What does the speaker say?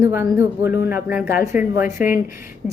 বান্ধব বলুন, আপনার গার্লফ্রেন্ড, বয়ফ্রেন্ড।